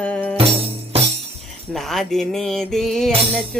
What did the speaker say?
నాది నీది అనచు.